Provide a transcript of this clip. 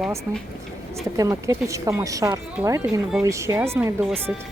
Класний. З такими китичками шарф плед, він величезний досить.